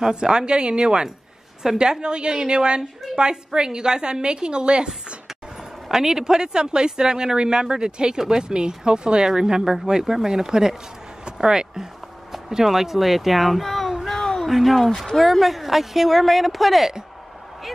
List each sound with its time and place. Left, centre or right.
0.1 s a woman's voice: right
5.6 s a woman's voice: centre; by 10.0 s right
10.2 s speech: centre
11.8 s a sound: centre
14.5 s a woman's voice: centre